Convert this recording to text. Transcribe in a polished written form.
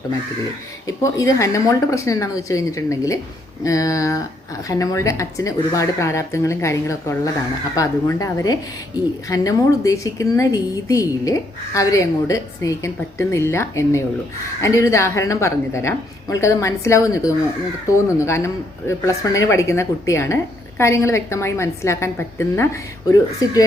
Automatically. ഇപ്പോൾ ഇത് ഹന്നമോളുടെ പ്രശ്നം എന്താണെന്ന് വെച്ച് കഴിഞ്ഞിട്ടുണ്ടെങ്കിൽ, ഹന്നമോളുടെ അച്ഛന് ഒരുപാട് പ്രാരാബ്ദങ്ങളും കാര്യങ്ങളൊക്കെ ഉള്ളതാണ്. അപ്പോൾ അതുകൊണ്ട് അവരെ ഈ ഹന്നമോൾ ഉദ്ദേശിക്കുന്ന രീതിയിൽ അവരെ അങ്ങോട്ട് സ്നേഹിക്കാൻ പറ്റുന്നില്ല എന്നേ ഉള്ളൂ. അതിന്റെ ഒരു ഉദാഹരണം പറഞ്ഞു തരാം. മോൾക്കത് മനസ്സിലാവുമെന്ന് തോന്നുന്നു. കാരണം +1 പഠിക്കുന്ന കുട്ടിയാണ്. കാര്യങ്ങൾ വ്യക്തമായി മനസ്സിലാക്കാൻ പറ്റുന്ന ഒരു സിറ്റുവേഷൻ.